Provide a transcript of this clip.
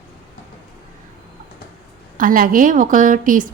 అలాగే 1 టీ.